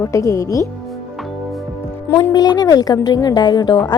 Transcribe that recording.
കയറി. മുൻപിൽ തന്നെ welcome drink ഉണ്ടായിരുന്നു കേട്ടോ.